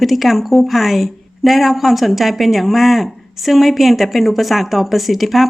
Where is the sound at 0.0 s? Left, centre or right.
Centre.